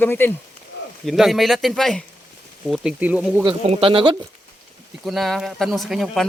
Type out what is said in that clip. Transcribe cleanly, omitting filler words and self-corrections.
Gamitin. Yun lang. Dahil may Latin pa eh. Putig tilo mo ko kapangutan na god. Di ko na tanong sa kanya kung paano.